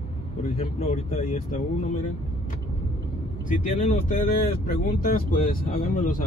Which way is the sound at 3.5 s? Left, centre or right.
Left.